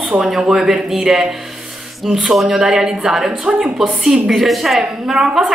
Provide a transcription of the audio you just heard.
Sogno come per dire un sogno da realizzare, un sogno impossibile, cioè una cosa.